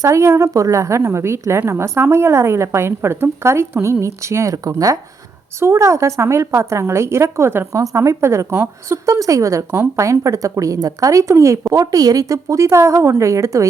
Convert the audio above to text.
சரியான பொருளாக நம்ம வீட்டில் நம்ம சமையல் அறையில் பயன்படுத்தும் கரித்துணி நிச்சயம் இருக்குங்க. சூடாக சமையல் பாத்திரங்களை இறக்குவதற்கும் சமைப்பதற்கும் சுத்தம் செய்வதற்கும் பயன்படுத்தக்கூடிய இந்த கரித்துணியை போட்டு எரித்து புதிதாக ஒன்றை எடுத்து